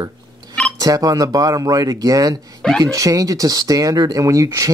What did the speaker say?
Tap on the bottom right again. You can change it to standard, and when you